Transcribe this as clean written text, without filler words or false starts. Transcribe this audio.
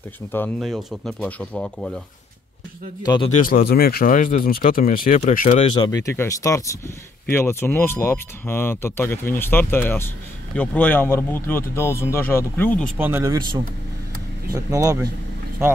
Teiksim tā, nejaucot, neplēšot vāku vaļā. Tātad ieslēdzam iekšā aizdedzi un skatāmies, iepriekšējā reizā bija tikai starts, pielec un noslāpst, tad tagad viņi startējās. Joprojām var būt ļoti daudz un dažādu kļūdu uz paneļa virsū, bet nu labi.